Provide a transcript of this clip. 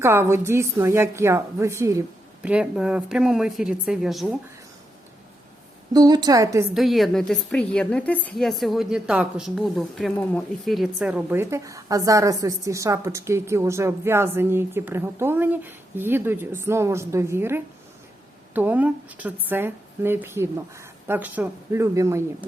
Цікаво, дійсно, як я в прямому ефірі це в'яжу. Долучайтесь, доєднуйтесь, приєднуйтесь. Я сьогодні також буду в прямому ефірі це робити. А зараз ось ці шапочки, які вже обв'язані, які приготовлені, їдуть знову ж до віри, тому що це необхідно. Так що, любі мої,